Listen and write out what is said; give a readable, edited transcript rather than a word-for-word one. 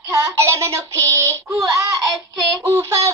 K, L, M, N, O, P, Q, R, S, T, U, V.